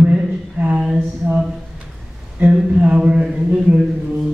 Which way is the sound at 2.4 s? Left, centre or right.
Right.